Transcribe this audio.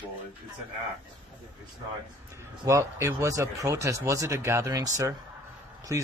It's an act. It's not. Well, it was a protest. Was it a gathering, sir? Please.